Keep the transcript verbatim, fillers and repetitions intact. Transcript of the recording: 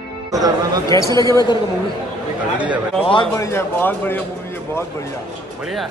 कैसी लगी भाई तेरे को मूवी? बहुत बढ़िया, बहुत बढ़िया मूवी है, बहुत बढ़िया। बढ़िया।